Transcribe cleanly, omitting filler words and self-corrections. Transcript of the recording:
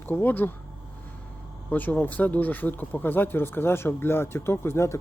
Воджу. Хочу вам все дуже швидко показати і розказати, щоб для TikTok зняти.